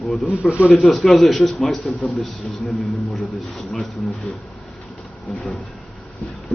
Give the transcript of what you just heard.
От, він приходить, розказує, щось майстер там десь з ними не може, десь з майстром не той контакт.